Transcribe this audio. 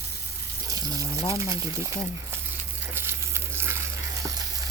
Mga halaman, diligan.